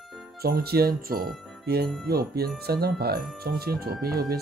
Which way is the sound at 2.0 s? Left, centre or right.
Right.